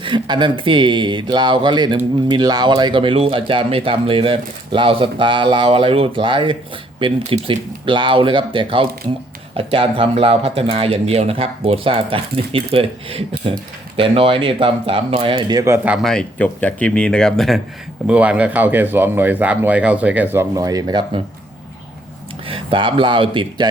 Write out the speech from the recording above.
อันนั้นที่ลาวเขาเล่นมันมีลาวอะไรก็ไม่รู้อาจารย์ไม่ทำเลยนะลาวสตาร์ลาวอะไรรู้หลายเป็นสิบสิบลาวเลยครับ แต่เขา อาจารย์ทำลาวพัฒนาอย่างเดียวนะครับโบสทราบตามนี้ด้วย แต่นอยนี่ทำสามนอยให้เดี๋ยวก็ทำให้จบจากคลิปนี้นะครับนะเมื่อวานก็เข้าแค่สองหน่อยสามหน่อยเข้าแค่สองหน่อยนะครับ สามลาวติดใจ